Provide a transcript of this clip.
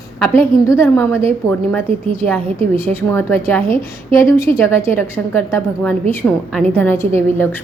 आपल्या हिंदू धर्मामध्ये पौर्णिमा तिथी जी आहे ती विशेष महत्त्वाची आहे. या दिवशी जगाचे रक्षणकर्ता भगवान विष्णू आणि धनाची देवी लक्ष्मी.